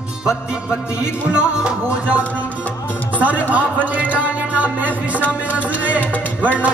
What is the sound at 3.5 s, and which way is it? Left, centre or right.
Music, right.